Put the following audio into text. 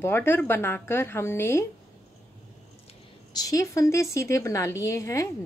Border बनाकर हमने 6 फंदे सीधे बना लिए हैं।